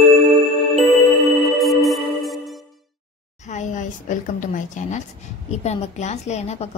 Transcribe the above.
Hi guys, welcome to my channels. இப்போ நம்ம கிளாஸில் என்ன பார்க்க